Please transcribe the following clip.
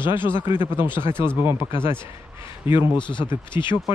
Жаль, что закрыто, потому что хотелось бы вам показать Юрмалу с высоты птичьего полета.